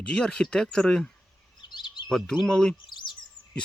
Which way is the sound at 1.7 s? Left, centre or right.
Left.